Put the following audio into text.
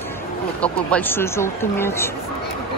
Вот какой большой желтый мяч.